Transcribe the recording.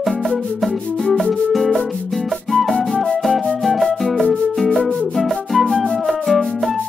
(no speech)